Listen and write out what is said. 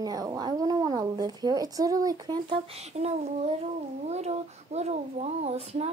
No, I wouldn't want to live here. It's literally cramped up in a little, little, little wall. It's not.